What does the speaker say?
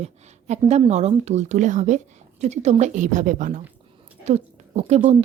একদম নরম তুলতুলে হবে যদি তোমরা এইভাবে বানাও। তো ওকে বন্ধু।